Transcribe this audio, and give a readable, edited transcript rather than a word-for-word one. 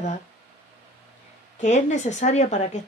Que es necesaria para que